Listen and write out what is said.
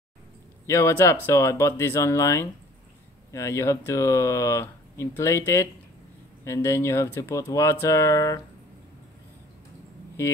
Yo, what's up? So I bought this online. You have to inflate it, and then you have to put water.